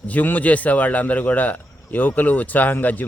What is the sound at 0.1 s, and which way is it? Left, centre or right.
A man's voice, left.